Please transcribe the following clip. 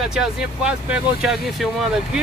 A tiazinha quase pegou o Thiaguinho filmando aqui.